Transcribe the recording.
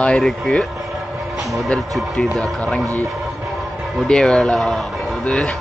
இருக்கு. முதல் சுற்று இதை கறங்கி முடிய வேலை போகுது.